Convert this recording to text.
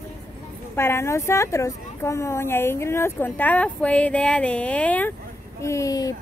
Para nosotros, como doña Ingrid nos contaba, fue idea de ella y